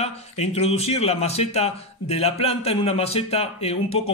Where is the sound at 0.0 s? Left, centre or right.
Centre.